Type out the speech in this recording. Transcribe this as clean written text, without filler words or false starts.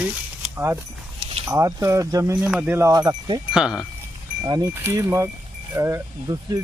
आत आत जमिनीमध्ये लावा लागते. हां हां आणि ती मग दुसरी.